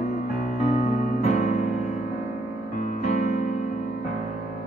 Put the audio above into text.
(no speech)